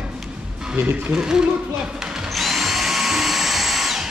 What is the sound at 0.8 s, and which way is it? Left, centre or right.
Speech, right.